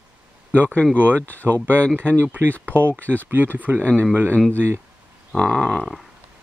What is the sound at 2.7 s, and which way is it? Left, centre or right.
Speech, right.